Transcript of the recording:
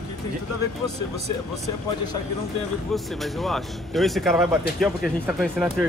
Que tem tudo a ver com você. Você pode achar que não tem a ver com você, mas eu acho. Então esse cara vai bater aqui, ó, porque a gente tá conhecendo a